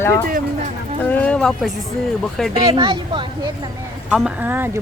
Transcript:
แล้ว ดื่มนะ เออเว้าไปซื่อๆบ่เคยดริ้ง ได้มาอยู่บ่เฮ็ดนะแม่ เอามาอยู่.